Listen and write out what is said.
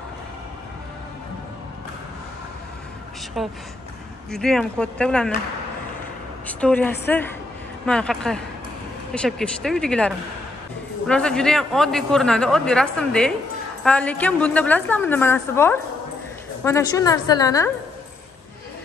Ishqilib judayam katta bularni istoriyasi. Mana qayerqa yashab ketishdi uydagilarim. Bu narsa judayam oddiy ko'rinadi, oddiy rasmdek. Lekin bunda bilasizlarmi nima narsa bor? Mana shu narsalarni.